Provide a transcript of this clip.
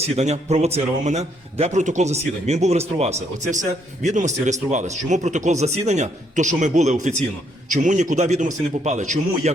Засідання, провоцирував мене. Де протокол засідання? Він був реєструвався. Оце все відомості реєструвались. Чому протокол засідання, то що ми були офіційно, чому нікуди відомості не попали? Чому я